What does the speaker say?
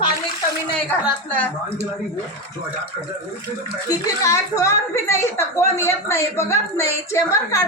पाणी कमी नाही घरातलं. किती काय कोण बी नाही तर कोण येत नाही, बघत नाही, चेंबर काढ.